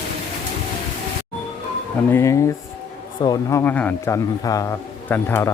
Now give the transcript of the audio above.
อันนี้โซนห้องอาหารจันทารา